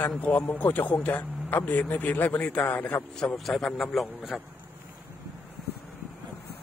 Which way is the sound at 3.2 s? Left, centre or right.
Centre.